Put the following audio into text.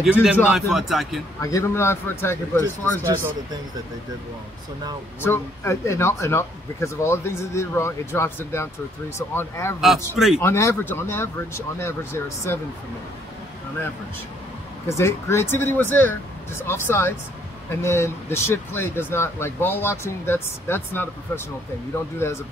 Give them 9 for attacking. I give them 9 for attacking, but as far as just all the things that they did wrong. So now, because of all the things they did wrong, it drops them down to a 3. So on average, 3. On average, they're a 7 for me. On average, because creativity was there, just offsides, and then the shit play does not, like ball watching. That's not a professional thing. You don't do that as a